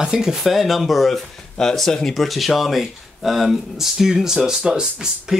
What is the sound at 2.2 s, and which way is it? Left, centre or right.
Speech, centre.